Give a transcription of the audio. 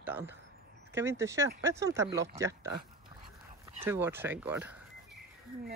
Ska vi inte köpa ett sånt här blått hjärta till vår trädgård?